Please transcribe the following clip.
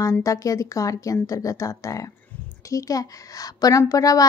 समानता के अधिकार के अंतर्गत आता है। ठीक है, परंपरावाद।